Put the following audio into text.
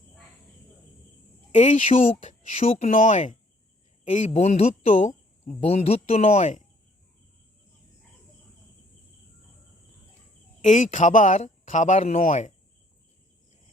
এই সুখ সুখ নয়, এই বন্ধুত্ব বন্ধুত্ব নয়, এই খাবার খাবার নয়।